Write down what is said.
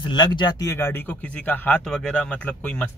लग जाती है गाड़ी को, किसी का हाथ वगैरह, मतलब कोई मस्ती।